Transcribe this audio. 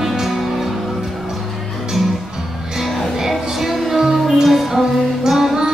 I'll let you know what's on my mind.